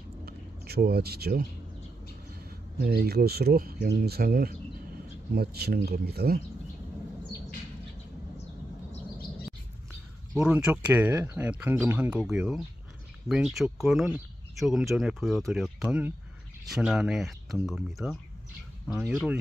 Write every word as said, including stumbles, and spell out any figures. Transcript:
좋아지죠. 네, 이것으로 영상을 마치는 겁니다. 오른쪽 게 방금 한 거고요. 왼쪽 거는 조금 전에 보여드렸던 지난해 했던 겁니다. 어, 이런.